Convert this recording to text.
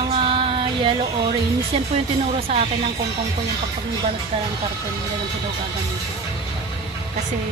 Mga yellow orange. Yan po yung tinuro sa akin ng kongkong ko, yung pagpagbalot ka ng karton, ganun po daw gagamitin. Kasi